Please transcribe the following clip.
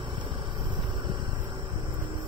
(no speech)